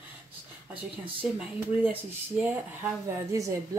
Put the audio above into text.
As you can see, my ingredients is here. I have this black.